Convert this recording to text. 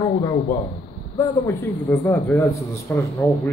Много да убава. Да, домаќинката знае две јајца да спржи, многу.